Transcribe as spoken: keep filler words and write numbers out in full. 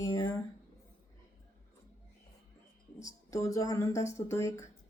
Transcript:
तो जो आनंद असतो तो एक.